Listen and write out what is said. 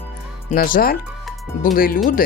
На жаль, були люди,